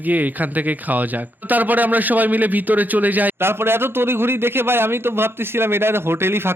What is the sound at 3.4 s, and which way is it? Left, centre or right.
A man's voice, right.